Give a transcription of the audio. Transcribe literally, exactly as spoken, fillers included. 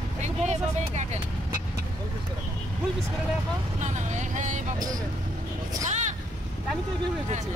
একটু বড় এভাবেই কাটেন। গোল পিস করে নেয় আপা? না না, হ্যাঁ, এভাবে। না, আমি তো এইভাবেই বলছি।